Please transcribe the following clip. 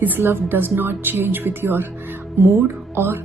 His love does not change with your mood or